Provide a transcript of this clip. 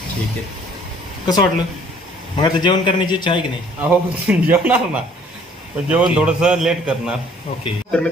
ठीक आहे, कसं वाटलं मग? आता जेवण करण्याची इच्छा आहे की नाही? अहो, जेवणार ना, पण जेवण थोडंसं लेट करणार. ओके, तर.